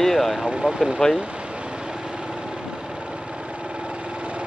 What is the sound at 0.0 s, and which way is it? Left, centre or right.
Vehicle, centre.